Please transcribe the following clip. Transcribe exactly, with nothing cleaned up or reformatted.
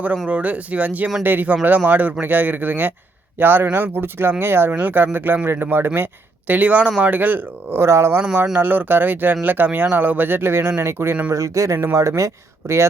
Road Sri Vanjiamman dairy ஃபார்மில் தான் மாடு விற்பனைக்காக இருக்குதுங்க. யார் வேணாலும் பிடிச்சிக்கலாமுங்க, யார் வேணாலும் கறந்துக்கலாம். ரெண்டு மாடுமே தெளிவான மாடுகள், ஒரு அளவான மாடு, நல்ல ஒரு கறவை திறனில் கம்மியான அளவு பட்ஜெட்டில் வேணும்னு நினைக்கக்கூடிய நண்பர்களுக்கு ரெண்டு மாடுமே ஒரு.